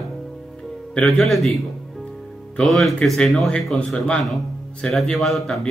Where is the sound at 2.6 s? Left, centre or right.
Centre.